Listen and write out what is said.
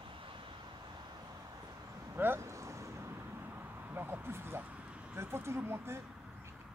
Prêt? Il est encore plus vite, regarde. Il faut toujours monter.